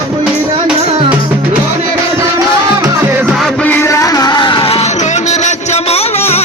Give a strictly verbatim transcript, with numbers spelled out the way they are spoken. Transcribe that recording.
रोने रचमावा।